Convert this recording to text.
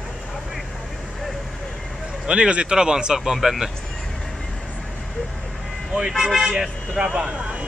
Van igazi Trabant szag van benne. Mój drugi jest Trabant.